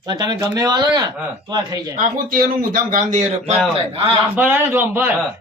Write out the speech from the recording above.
પણ તમે ગમે વાલો ને તો આ ખાઈ જાય. આખું તેનું મુધામ ગામ દે રે, પત ના હોય. થાય. હા. જોંભર હે ને જોંભર. હા.